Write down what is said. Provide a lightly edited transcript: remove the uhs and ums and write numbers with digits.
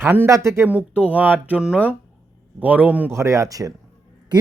ঠান্ডা থেকে মুক্ত হওয়ার জন্য গরম ঘরে আছেন।